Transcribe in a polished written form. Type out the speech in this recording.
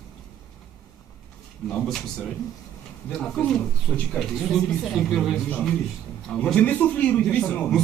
Нам безпосередньо? Де А кому? написано? Почекайте, я не Суд юрист. первої Ви ж юрист. А Ви не суфліруйте, шановний. Дивіться, ну.